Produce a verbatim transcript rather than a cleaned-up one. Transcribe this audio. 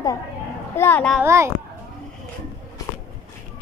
لا لا.